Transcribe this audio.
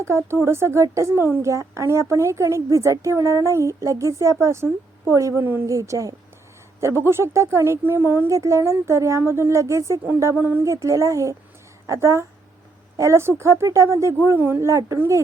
का थोडंसं घट्टच मळून घ्या आणि आपण हे कणिक भिजत ठेवणार नाही, लगेच यापासून पोळी बनवून घ्यायची आहे. तर बघू शकता, कणिक मी मळून घेतल्यानंतर यामधून लगेच एक उंडा बनवून घेतलेला आहे. आता याला सुखा पिठामध्ये घोळवून लाटून घ्यायचं.